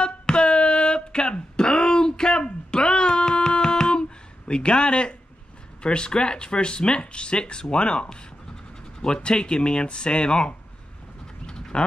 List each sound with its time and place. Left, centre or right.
0.0 s a sound: left
4.5 s speech: left
11.4 s pant: centre